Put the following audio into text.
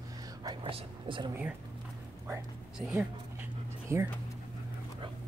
All right, where is it? Is it over here? Where? Is it here? Is it here?